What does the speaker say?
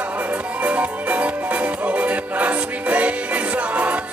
Holding my sweet baby's arms.